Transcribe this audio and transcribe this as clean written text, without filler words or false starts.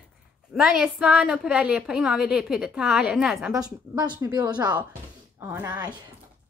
Meni je stvarno prelijepa, ima ove lijepe detalje, ne znam, baš mi je bilo žao. Onaj.